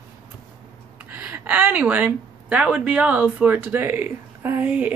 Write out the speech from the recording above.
Anyway, that would be all for today. I